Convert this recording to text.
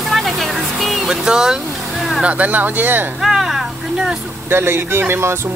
Mana cari rezeki? Betul. Ha. Nak tak nak makcik ya? Ha, kena. Dah lah ini memang.